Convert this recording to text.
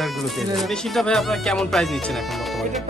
গুলো পেয়ে যাবেন। মেশিনটা ভাই আপনারা কেমন প্রাইস নিচ্ছেন এখন বর্তমানে?